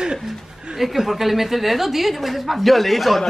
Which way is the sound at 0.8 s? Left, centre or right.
Centre.